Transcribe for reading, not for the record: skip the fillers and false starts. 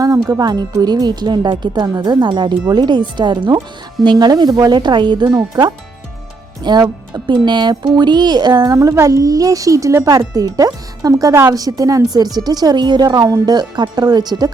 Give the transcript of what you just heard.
നമുക്ക് പാനിപ്പൂരി വീട്ടിലുണ്ടാക്കി തന്നത്. നല്ല അടിപൊളി ടേസ്റ്റായിരുന്നു. നിങ്ങളും ഇതുപോലെ ട്രൈ ചെയ്ത് നോക്കുക. പിന്നെ പൂരി നമ്മൾ വലിയ ഷീറ്റിൽ പരത്തിയിട്ട് നമുക്കത് ആവശ്യത്തിനനുസരിച്ചിട്ട് ചെറിയൊരു റൗണ്ട് കട്ടർ വെച്ചിട്ട്.